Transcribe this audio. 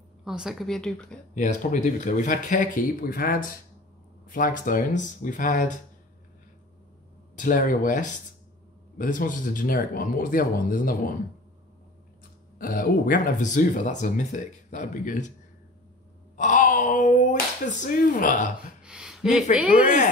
Oh, so it could be a duplicate. Yeah, it's probably a duplicate. We've had Care Keep, we've had Flagstones, we've had Tolaria West, but this one's just a generic one. What was the other one? There's another one. Oh, we haven't had Vesuva. That's a mythic. That would be good. Oh, it's Vesuva! Mythic rare!